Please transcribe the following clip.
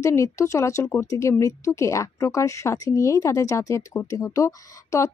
নিত্য চলাচল করতে গিয়ে মৃত্যুকে এক প্রকার সাথে নিয়েই তাদের যাতায়াত করতে হতো।